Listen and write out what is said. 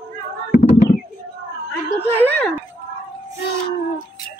আর দুটো না।